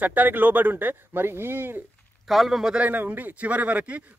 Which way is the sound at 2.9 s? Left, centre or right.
Right.